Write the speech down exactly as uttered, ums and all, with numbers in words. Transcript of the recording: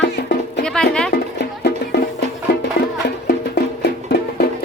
இங்க பாருங்க.